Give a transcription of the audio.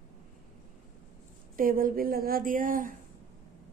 Table भी लगा दिया।